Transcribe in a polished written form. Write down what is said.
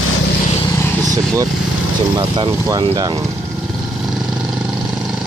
Disebut Jembatan Kwandang.